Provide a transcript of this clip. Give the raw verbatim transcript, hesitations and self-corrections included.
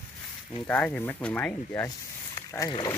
Cái thì mét mười mấy anh chị ơi. Cái thì.